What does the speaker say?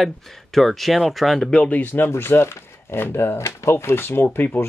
To our channel, trying to build these numbers up, and hopefully some more people is